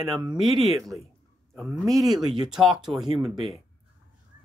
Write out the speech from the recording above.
And immediately, immediately you talk to a human being.